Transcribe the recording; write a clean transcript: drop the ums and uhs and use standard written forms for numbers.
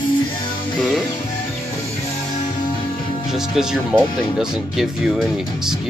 Just because you're molting doesn't give you any excuse.